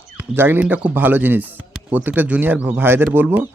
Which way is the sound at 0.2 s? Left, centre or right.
Right.